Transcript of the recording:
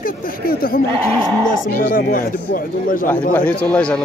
كطيحوا معاك جوج الناس، مرة بواحد بواحد، والله يجعل واحد بواحد، والله يجعل.